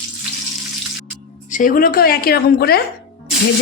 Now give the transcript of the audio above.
সেইগুলোকেও একই রকম করে ভেজে।